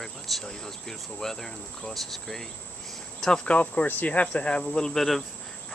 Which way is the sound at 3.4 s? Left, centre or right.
Left.